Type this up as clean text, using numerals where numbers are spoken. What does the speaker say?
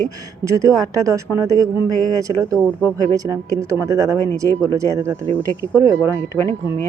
যদিও 8টা 10-15 থেকে ঘুম ভেঙে গেছিলো, তো উঠবো ভেবেছিলাম, কিন্তু তোমাদের দাদাভাই নিজেই বললো যে এত তাড়াতাড়ি উঠে কী করবে, বরং একটুখানি ঘুমিয়ে।